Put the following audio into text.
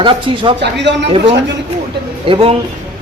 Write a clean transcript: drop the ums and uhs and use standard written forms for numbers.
লাগাচ্ছি সব এবং।